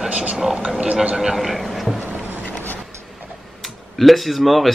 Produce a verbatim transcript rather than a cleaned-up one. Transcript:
Less is more, comme disent nos amis anglais. Less is more et